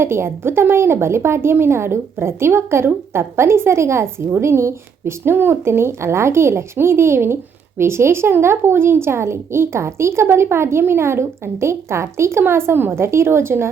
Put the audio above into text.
అద్భుతమైన బలిపాడ్యమి నాడు ప్రతి ఒక్కరూ తప్పనిసరిగా శివుడిని, విష్ణుమూర్తిని, అలాగే లక్ష్మీదేవిని విశేషంగా పూజించాలి. ఈ కార్తీక బలిపాడ్యమి నాడు అంటే కార్తీక మాసం మొదటి రోజున.